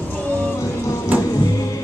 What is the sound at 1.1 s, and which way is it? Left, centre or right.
Music, right.